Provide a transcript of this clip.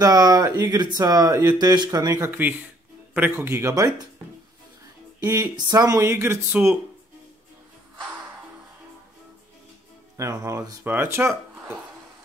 Da igrica je teška nekakvih preko gigabajt i samu igricu, evo malo da se pojača.